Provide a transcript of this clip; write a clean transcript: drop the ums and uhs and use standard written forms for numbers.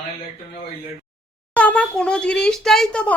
আমার কোনো জিনিসটাই তো।